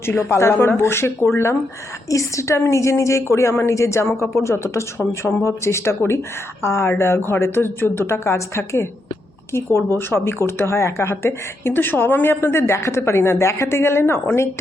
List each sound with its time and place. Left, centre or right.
0.0 s a woman's voice: left